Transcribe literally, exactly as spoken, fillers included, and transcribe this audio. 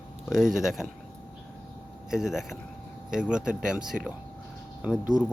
এই যে দেখেন, এই যে দেখেন, এগুলোতে ড্যাম ছিল। আমি দুর্বল।